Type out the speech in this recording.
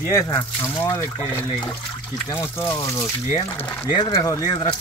Pieza, a modo de que le quitemos todos los liendres o liendras.